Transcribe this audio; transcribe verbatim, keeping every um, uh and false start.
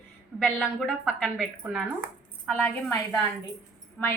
బెల్లం కూడా పక్కన పెట్టుకున్నాను. అలాగే మైదా అండి. మైదా.